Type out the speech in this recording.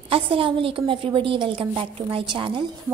Assalamu alaikum everybody, welcome back to my channel.